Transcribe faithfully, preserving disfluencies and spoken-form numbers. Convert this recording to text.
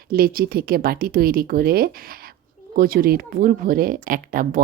লেচি থেকে বাটি তৈরি করে কচুরির পুর ভরে একটা।